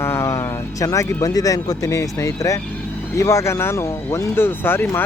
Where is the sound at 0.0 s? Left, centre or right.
Left.